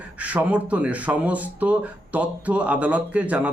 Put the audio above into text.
সমর্থনে সমস্ত তথ্য আদালতকে জানাতে।